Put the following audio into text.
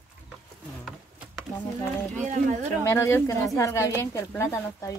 Vamos a ver. Primero Dios que nos salga bien, que el plátano está bien.